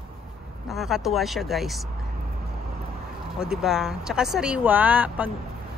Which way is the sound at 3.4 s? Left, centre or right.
Centre.